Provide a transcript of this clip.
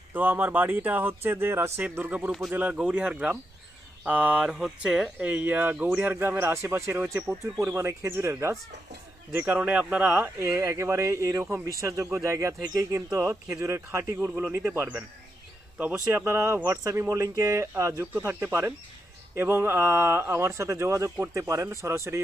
তো আমার বাড়িটা হচ্ছে যে রাজশাহীর দুর্গাপুর উপজেলার গৌরীহার গ্রাম। আর হচ্ছে এই গৌরীহার গ্রামের আশেপাশে রয়েছে প্রচুর পরিমাণে খেজুরের গাছ, যে কারণে আপনারা একেবারে এরকম বিশ্বাসযোগ্য জায়গা থেকেই কিন্তু খেজুরের খাঁটি গুড়গুলো নিতে পারবেন। তো অবশ্যই আপনারা হোয়াটসঅ্যাপ ইমো লিঙ্কে যুক্ত থাকতে পারেন এবং আমার সাথে যোগাযোগ করতে পারেন সরাসরি।